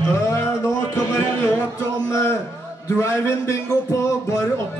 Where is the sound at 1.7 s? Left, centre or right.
Left.